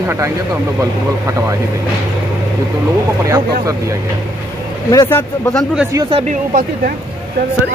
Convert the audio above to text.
हटाएंगे तो हम लोग बलपूर्वक हटवा ही देंगे। तो लोगों को पर्याप्त अवसर दिया गया। मेरे साथ बसंतपुर के सीओ साहब भी उपस्थित हैं। सर।